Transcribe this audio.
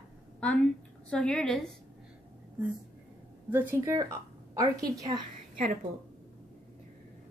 So here it is, the Tinker Arcade Catapult.